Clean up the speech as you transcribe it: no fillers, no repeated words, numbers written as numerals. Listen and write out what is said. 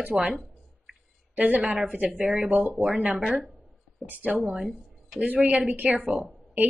It's 1. Doesn't matter if it's a variable or a number, it's still 1. So this is where you got to be careful.